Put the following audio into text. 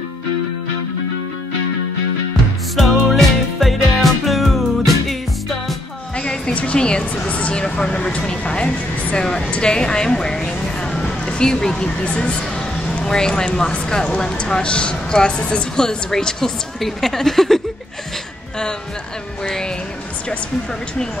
Slowly fading blue, the eastern. Hi guys, thanks for tuning in. So this is uniform number 25. So today I am wearing a few repeat pieces. I'm wearing my Moscot Lemtosh glasses as well as Rachel's Ray-Ban. I'm wearing this dress from Forever 21.